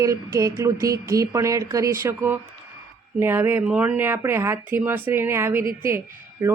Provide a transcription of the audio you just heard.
કે એકલું ઘી પણ એડ કરી શકો. ને હવે મોણને આપણે હાથથી મસળીને આવી રીતે.